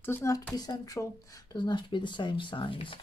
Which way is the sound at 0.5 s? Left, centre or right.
Left.